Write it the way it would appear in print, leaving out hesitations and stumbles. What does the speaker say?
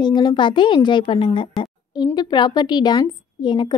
நீங்களும் பார்த்து என்ஜாய் பண்ணுங்கள். இந்த ப்ராப்பர்ட்டி டான்ஸ் எனக்கு.